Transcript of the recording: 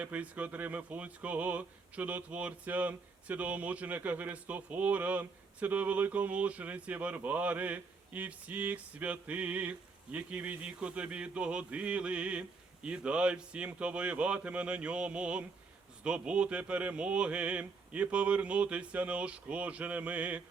Єпископа Тримифунтського, чудотворця, святого мученика Христофора, святої великомучениці Варвари і всіх святих, які від віку тобі догодили, і дай всім, хто воюватиме на ньому, здобути перемоги і повернутися неушкодженими.